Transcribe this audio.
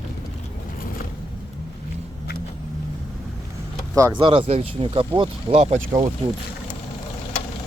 Так, зараз я відчиню капот. Лапочка отут.